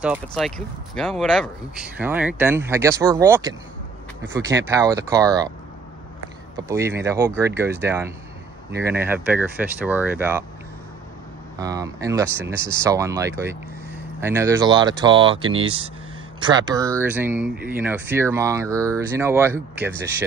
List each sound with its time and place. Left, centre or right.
0.0 s speech: centre
6.7 s speech: centre
11.5 s speech: centre